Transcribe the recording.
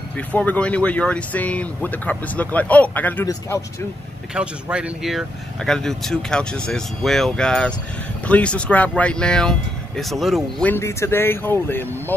Before we go anywhere, you already seen what the carpets look like. Oh, I gotta do this couch too. The couch is right in here. I gotta do two couches as well, guys. Please subscribe right now. It's a little windy today. Holy moly.